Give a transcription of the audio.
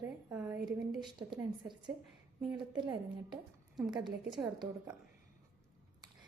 എരിവിന്റെ ഇഷ്ടത്തിനനുസരിച്ച് നീളത്തിൽ അരിഞ്ഞിട്ട് നമുക്കതിലേക്ക് ചേർത്ത് കൊടുക്കാം.